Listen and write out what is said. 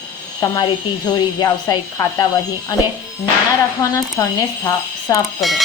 તમારી તિજોરી, વ્યાવસાયિક ખાતાવહી અને નાણાં રાખવાના સ્થળને સાફ કરો.